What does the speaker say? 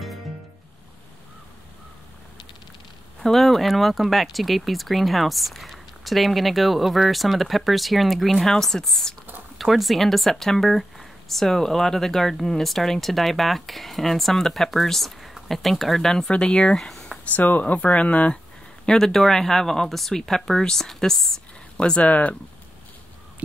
Hello and welcome back to Gapey's Greenhouse. Today I'm going to go over some of the peppers here in the greenhouse. It's towards the end of September, so a lot of the garden is starting to die back, and some of the peppers I think are done for the year. So over in the near the door I have all the sweet peppers. This was a